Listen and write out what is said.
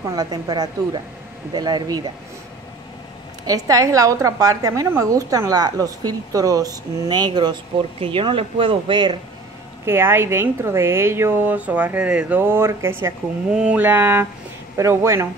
Con la temperatura de la hervida. Esta es la otra parte. A mí no me gustan los filtros negros porque yo no le puedo ver qué hay dentro de ellos o alrededor, que se acumula. Pero bueno,